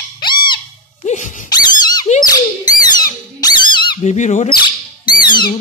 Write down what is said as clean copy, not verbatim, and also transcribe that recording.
Baby रो रहा।